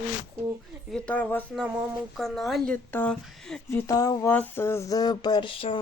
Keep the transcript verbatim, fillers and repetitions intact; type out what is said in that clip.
Вітаю вас на моєму каналі та вітаю вас з першим.